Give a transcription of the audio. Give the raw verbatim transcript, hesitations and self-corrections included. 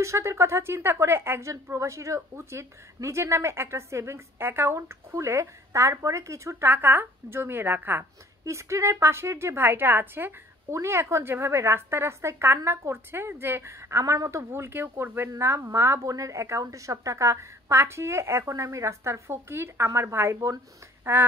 ভবিষ্যতের কথা চিন্তা করে একজন প্রবাসীরও উচিত নিজের নামে একটা সেভিংস অ্যাকাউন্ট খুলে তারপরে কিছু টাকা জমিয়ে রাখা। স্ক্রিনের পাশের যে ভাইটা আছে, উনি এখন যেভাবে রাস্তায় রাস্তায় কান্না করছে যে আমার মতো ভুল কেউ করবেন না, মা বোনের অ্যাকাউন্টে সব টাকা পাঠিয়ে এখন আমি রাস্তার ফকির, আমার ভাই বোন।